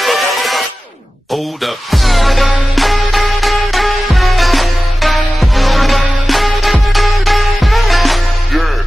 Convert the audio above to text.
Hold up.